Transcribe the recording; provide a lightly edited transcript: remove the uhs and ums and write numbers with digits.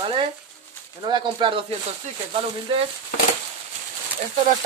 ¿Vale? Yo no voy a comprar 200 tickets, ¿vale, humildes? Esto no es.